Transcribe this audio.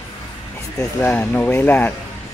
Esta es la novela.